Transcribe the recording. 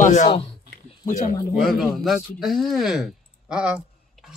Mo ti máa lọ. Well done. That's. Ah.